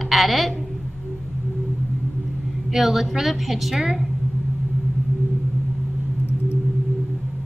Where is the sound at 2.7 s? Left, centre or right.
Centre.